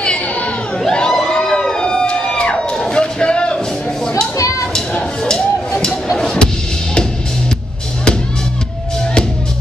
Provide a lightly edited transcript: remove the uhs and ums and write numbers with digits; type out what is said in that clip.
Go Cavs! Go Cavs!